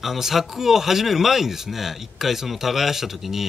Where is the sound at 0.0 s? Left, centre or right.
Centre.